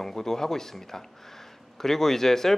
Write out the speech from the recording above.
연구도 하고 있습니다. 그리고 이제 cell